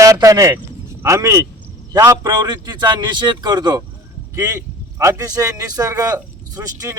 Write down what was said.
अर्थाने आम्ही ह्या प्रवृत्तीचा निषेध करतो की अतिशय निसर्ग सृष्टीने.